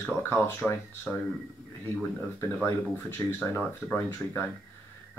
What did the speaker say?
Got a calf strain, so he wouldn't have been available for Tuesday night for the Braintree game.